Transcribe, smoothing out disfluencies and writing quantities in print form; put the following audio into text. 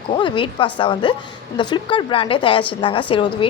இந்த வீட் பாஸ்தா வந்து இந்த ஃப்ளிப்கார்ட் பிராண்டே தயாரிச்சிருந்தாங்க. சரி, ஒரு வீட்.